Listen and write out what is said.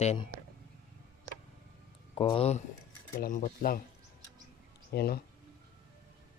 Kung malambot lang. Yan o.